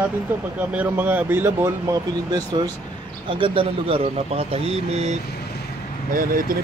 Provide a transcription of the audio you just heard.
Natin to pagka mayroong mga available, mga investors. Ang ganda ng lugar, oh, napakatahimik. Ayan, ito na.